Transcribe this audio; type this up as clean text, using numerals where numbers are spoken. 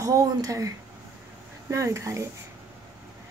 Whole entire. Now I got it.